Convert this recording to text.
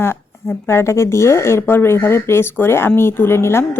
প্যাড়াটাকে দিয়ে এরপর এইভাবে প্রেস করে আমি তুলে নিলাম।